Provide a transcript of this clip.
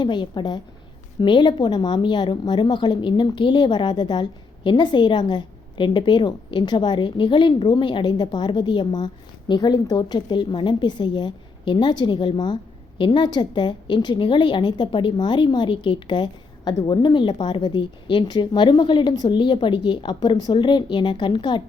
வயப்பட மேலே போன மாமியாரும் மருமகளும் இன்னும் கீழே வராததால் என்ன செய்கிறாங்க ரெண்டு பேரும் என்றவாறு நிகழின் ரூமை அடைந்த பார்வதி அம்மா நிகழின் தோற்றத்தில் மனம் பிசைய, என்னாச்சு நிகழ்மா, என்னாச்சத்த என்று நிகழை அணைத்தபடி மாறி மாறி கேட்க, அது ஒண்ணுமில்ல பார்வதி என்று மருமகளிடம் சொல்லியபடியே அப்புறம் சொல்றேன் என கண்காட்ட.